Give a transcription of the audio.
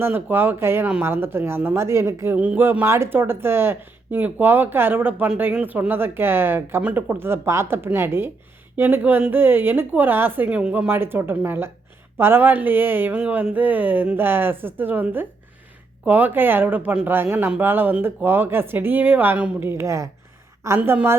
அந்த கோவக்காயை நான் மறந்துட்டேங்க. அந்த மாதிரி எனக்கு உங்கள் மாடி தோட்டத்தை நீங்கள் கோவக்காய் அறுவடை பண்ணுறீங்கன்னு சொன்னதை கமெண்ட்டு கொடுத்ததை பார்த்த பின்னாடி எனக்கு ஒரு ஆசைங்க உங்கள் மாடி தோட்டம் மேலே. பரவாயில்லையே, இவங்க வந்து இந்த சிஸ்டர் வந்து கோவக்காய் அறுவடை பண்ணுறாங்க, நம்மளால் வந்து கோவக்காய் செடியவே வாங்க முடியல. அந்த மாதிரி.